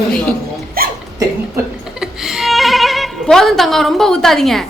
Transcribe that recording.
போதும் தங்கம், ரொம்ப ஊத்தாதீங்க.